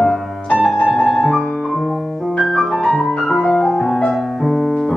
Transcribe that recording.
(no speech)